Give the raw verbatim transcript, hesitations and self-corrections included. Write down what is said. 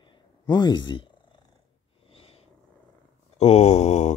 Mojzsi. Ó,